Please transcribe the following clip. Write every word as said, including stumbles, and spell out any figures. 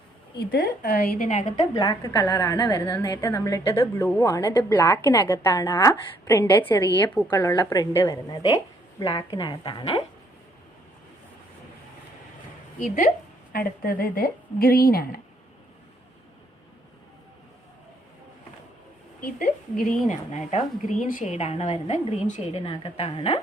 ഇത് ഇതിനകത്ത് ബ്ലാക്ക് കളറാണ് വരുന്നത്. നേരത്തെ നമ്മളിട്ടത് ബ്ലൂ ആണ്. ഇത് ബ്ലാക്കിനകത്താണ് ആ പ്രിന്റ്, ചെറിയ പൂക്കളുള്ള പ്രിന്റ് വരുന്നത് ബ്ലാക്കിനകത്താണ്. ഇത് അടുത്തത് ഇത് ഗ്രീനാണ്. ഇത് ഗ്രീനാണ് കേട്ടോ. ഗ്രീൻ ഷെയ്ഡാണ് വരുന്നത്. ഗ്രീൻ ഷെയ്ഡിനകത്താണ്.